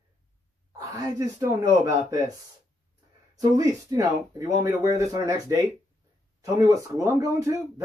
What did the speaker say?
I just don't know about this. So at least, you know, if you want me to wear this on our next date, tell me what school I'm going to.